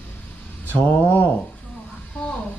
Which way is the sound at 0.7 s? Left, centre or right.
Left.